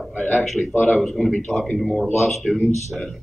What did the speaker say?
I actually thought I was going to be talking to more law students.